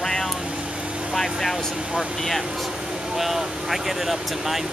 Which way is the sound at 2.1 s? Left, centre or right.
Centre.